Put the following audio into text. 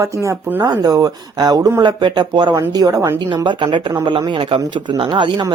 பார்த்தீங்க அப்படின்னா அந்த உடுமலைப்பேட்டை போகிற வண்டியோட வண்டி number, conductor number எல்லாமே எனக்கு அனுப்பிச்சு விட்டுருந்தாங்க. அதையும் நம்ம